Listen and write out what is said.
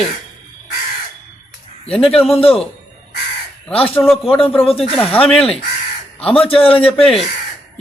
ఎన్నికల ముందు రాష్ట్రంలో కూటమి ప్రభుత్వం ఇచ్చిన హామీల్ని అమలు చేయాలని చెప్పి.